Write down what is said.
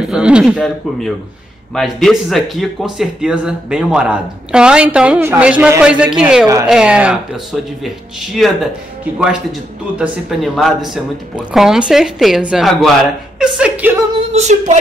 Foi um mistério comigo. Mas desses aqui, com certeza, bem-humorado. Ó, então, mesma alegre, coisa que eu. né, Cara? É. Uma pessoa divertida, que gosta de tudo, tá sempre animada, isso é muito importante. Com certeza. Agora, isso aqui não se pode.